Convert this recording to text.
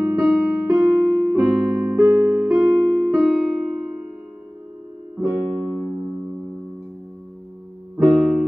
(no speech)